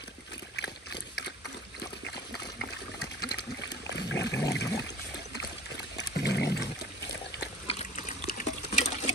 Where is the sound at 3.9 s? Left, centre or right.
Left.